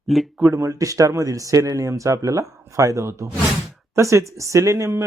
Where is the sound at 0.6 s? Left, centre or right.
Right.